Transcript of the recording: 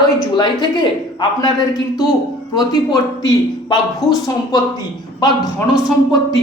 ওই জুলাই থেকে আপনাদের কিন্তু প্রতিপত্তি বা ভূ সম্পত্তি বা ধন সম্পত্তি।